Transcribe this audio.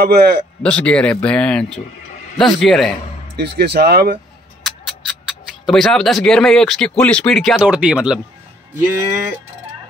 अब 10 गियर है bench, 10 gear है इसके साहब। तो भाई साहब 10 गियर में इसकी कुल स्पीड क्या दौड़ती है? मतलब ये।